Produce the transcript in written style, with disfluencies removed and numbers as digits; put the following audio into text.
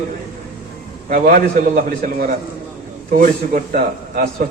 ಪ್ರವಾದಿ ಸಲ್ಲಲ್ಲಾಹು ಅಲೈಹಿ ವಸಲ್ಲಮರ ತೋರಿಸಿಕೊಟ್ಟ ಆ.